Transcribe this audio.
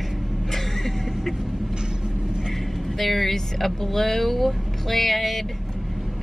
There's a blue plaid.